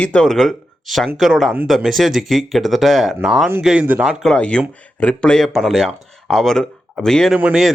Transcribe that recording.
அவர்கள் சங்கரோட அந்த மெசேஜுக்கு கிட்டத்தட்ட 4-5 நாட்களாகியும் ரிப்ளையே பண்ணலையாம். அவர் வேணுமனே.